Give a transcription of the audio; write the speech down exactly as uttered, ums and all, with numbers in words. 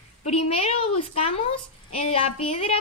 Primero buscamos en la piedra.